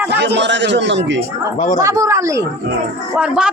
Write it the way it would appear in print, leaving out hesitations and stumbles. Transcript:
যে মারা গেছে ওর নাম কি? বাবুর আলী। ওর বাপ।